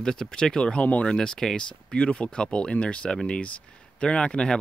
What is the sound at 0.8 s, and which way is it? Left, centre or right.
Speech, left.